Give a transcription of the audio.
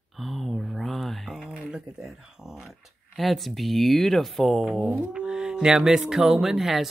All right. Oh, look at that heart. That's beautiful. Ooh. Now, Miss Coleman has